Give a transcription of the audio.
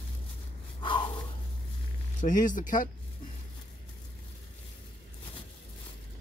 So here's the cut.